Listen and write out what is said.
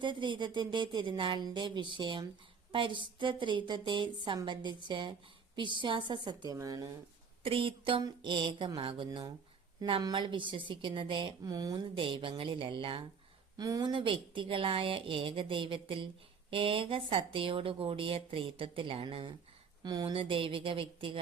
ത്രിത്വത്തിന്റെ തിരുനാളിന്റെ വിഷയം പരിശുദ്ധ ത്രിത്വത്തെ സംബന്ധിച്ച് വിശ്വാസ സത്യമാണ്. ത്രിത്വം ഏകമാകുന്നു. നമ്മൾ വിശ്വസിക്കുന്നത് മൂന്ന് ദൈവങ്ങളിലല്ല, മൂന്ന് വ്യക്തികളായ ഏകദൈവത്തിൽ ഏക സത്തയോടുകൂടിയ ത്രിത്വത്തിലാണ്. മൂന്ന് ദൈവിക വ്യക്തികൾ.